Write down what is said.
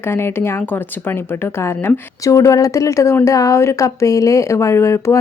ായിട്ട് ഞാൻ കുറച്ച് പണിപ്പെട്ടു. കാരണം ചൂടുവെള്ളത്തിലിട്ടത് കൊണ്ട് ആ ഒരു കപ്പയിൽ വഴുവഴുപ്പ്.